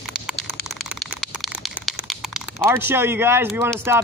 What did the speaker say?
Art show, you guys, if you want to stop